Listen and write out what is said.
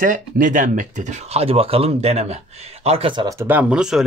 Ne denmektedir? Hadi bakalım deneme. Arka tarafta ben bunu söyledim.